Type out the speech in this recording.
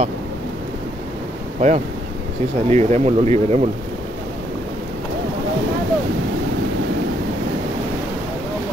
Vaya. Sí, liberémoslo, liberémoslo.